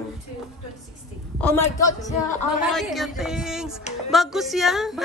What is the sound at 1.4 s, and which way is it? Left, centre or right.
A man's voice, centre.